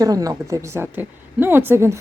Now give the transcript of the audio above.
Черенок де взяти. Ну, оце він.